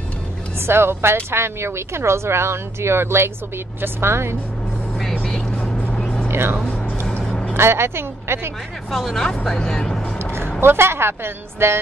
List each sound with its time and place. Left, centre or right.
0.6 s speech: right
5.3 s vehicle: centre
5.6 s vehicle: left
5.9 s vehicle: centre
7.5 s speech: right
8.9 s speech: centre
10.6 s a woman's voice: right